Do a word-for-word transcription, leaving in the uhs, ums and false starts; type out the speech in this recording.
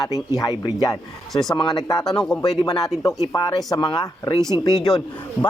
Nating i-hybrid yan. So sa mga nagtatanong kung pwede ba natin itong ipares sa mga racing pigeon,